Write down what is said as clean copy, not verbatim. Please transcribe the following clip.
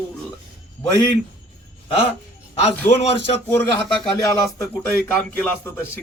बहीण, हा आज 2 वर्षात पोरग हाताखाली आला असतं, कुठेही काम केलं असतं तर.